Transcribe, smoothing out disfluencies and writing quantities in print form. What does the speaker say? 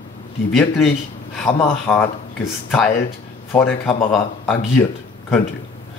Die wirklich hammerhart gestylt vor der Kamera agiert. Könnt ihr.